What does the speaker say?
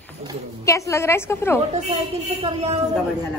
कैसा लग रहा है इसका फ्रॉक? मोटरसाइकिल पे कभी आओ। बढ़िया।